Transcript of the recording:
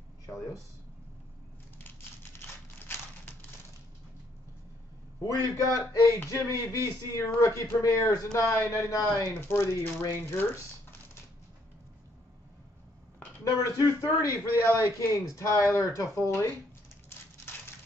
Chelios. We've got a Jimmy Vesey Rookie Premieres, 9.99 for the Rangers. Number 230 for the LA Kings, Tyler Toffoli.